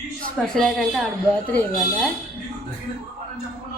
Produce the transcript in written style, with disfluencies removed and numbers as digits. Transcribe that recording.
Special ఏంటంటే ఆడ birthday ఇవాళ.